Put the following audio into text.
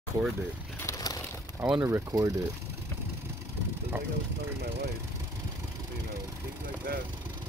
Record it. I want to record it. Like I was telling my wife, you know, things like that.